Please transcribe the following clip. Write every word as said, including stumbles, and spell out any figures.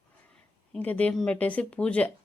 ఇంకా దీపం పెట్టేసి పూజ.